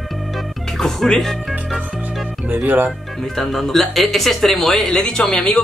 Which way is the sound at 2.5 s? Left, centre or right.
Right.